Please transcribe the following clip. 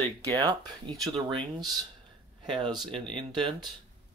A gap, each of the rings has an indent.